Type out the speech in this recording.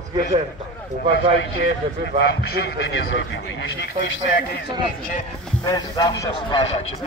Zwierzęta. Uważajcie, żeby wam krzywdy nie zrobiły. Jeśli ktoś chce jakieś zdjęcie, też zawsze uważać.